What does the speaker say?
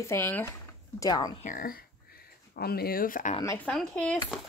Thing down here. I'll move my phone case.